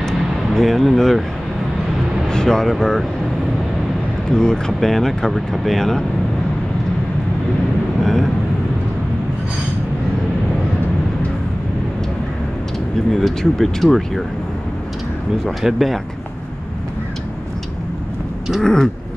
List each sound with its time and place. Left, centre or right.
0.6 s speech: centre
2.2 s speech: centre
4.3 s speech: centre
8.0 s speech: centre
13.1 s speech: centre
15.6 s speech: centre
18.6 s a sound: centre